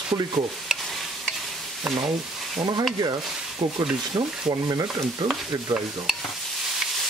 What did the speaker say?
Fully cooked. And now on a high gas, cook additional 1 minute until it dries out.